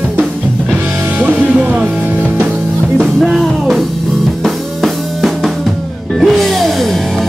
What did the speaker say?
What we want is now! Here!